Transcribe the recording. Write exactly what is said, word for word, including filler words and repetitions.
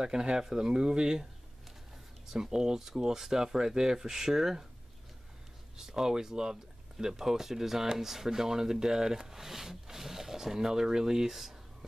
Second half of the movie. Some old school stuff right there for sure. Just always loved the poster designs for Dawn of the Dead. It's another release.